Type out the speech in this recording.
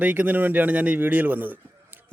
അറിയിക്കുന്നതിന് വേണ്ടിയാണ് ഞാൻ ഈ വീഡിയോയിൽ വന്നത്.